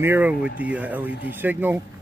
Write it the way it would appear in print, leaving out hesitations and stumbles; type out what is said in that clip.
Mirror with the LED signal.